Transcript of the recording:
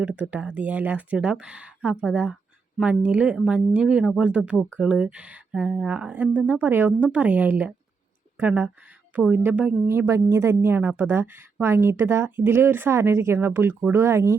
എടുത്തിട്ടാ അത് ഞാൻ ലാസ്റ്റ് ഇടാം. അപ്പോൾ അതാ മഞ്ഞ് വീണ പോലത്തെ പൂക്കൾ, എന്തെന്നാ പറയുക, ഒന്നും പറയാനില്ല. കണ്ടോ പൂവിന്റെ ഭംഗി ഭംഗി തന്നെയാണ്. അപ്പോൾ അതാ വാങ്ങിയിട്ട് ഇതാ ഇതിൽ ഒരു സാധനം ഇരിക്കണം, പുൽക്കൂട് വാങ്ങി.